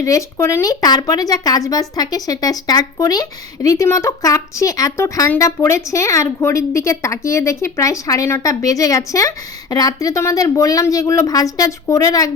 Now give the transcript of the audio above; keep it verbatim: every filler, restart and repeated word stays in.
Rest করে নিই, তারপরে যা কাজবাজ থাকে সেটা স্টার্ট করি। রীতিমতো কাঁপছি, এত ঠান্ডা পড়েছে। আর ঘড়ির দিকে তাকিয়ে দেখি প্রায় সাড়ে নটা বেজে গেছে। রাত্রে তোমাদের বললাম যেগুলো ভাজ টাজ করে রাখবো।